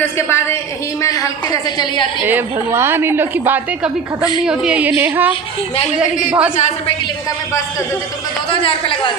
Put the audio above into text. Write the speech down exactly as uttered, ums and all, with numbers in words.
उसके बाद ही मैन हल्के जैसे चली जाती है। ए भगवान, इन लोग की बातें कभी खत्म नहीं होती है। ये नेहा मैं पूजा जी की बहुत पचास रुपए की लिमका में बस कर देती, तुम तो दो दो हजार रुपए लगवा।